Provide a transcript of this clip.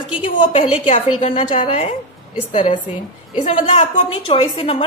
कि वो पहले क्या फिल करना चाह रहा है, इस तरह से। इसमें मतलब आपको अपनी चॉइस से नंबर।